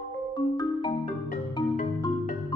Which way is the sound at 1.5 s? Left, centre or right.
Centre.